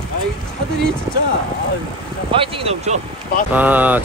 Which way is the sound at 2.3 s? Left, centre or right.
Centre.